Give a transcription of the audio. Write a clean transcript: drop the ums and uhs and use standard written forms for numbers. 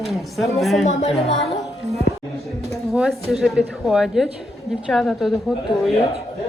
Сама малювала. Гості вже підходять, дівчата тут готують.